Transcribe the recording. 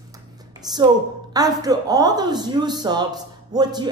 So after all those use ups, what you